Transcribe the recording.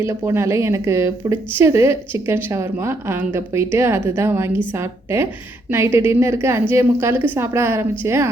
போனாலே எனக்கு பிடிச்சது சிக்கன் ஷவர்மா. அங்கே போயிட்டு அதுதான் வாங்கி சாப்பிட்டேன். நைட்டு டின்னருக்கு 5:45க்கு சாப்பிட ஆரம்பித்தேன்.